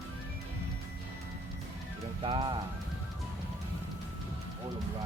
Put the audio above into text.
ตีลังกา โอ้ลมไร